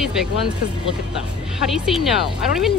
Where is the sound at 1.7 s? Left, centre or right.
Centre.